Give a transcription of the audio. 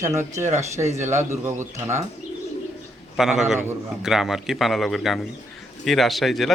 হচ্ছে রাজশাহী জেলা, দুর্গাপুর থানা, পানানগর গ্রাম আর কি, পানানগর গ্রাম কি রাজশাহী জেলা।